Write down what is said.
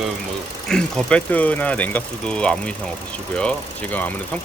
뭐 겉벨트나 냉각수도 아무 이상 없으시고요. 지금 아무래도.